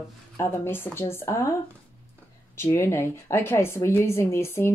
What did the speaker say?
Other messages are journey. Okay, so we're using the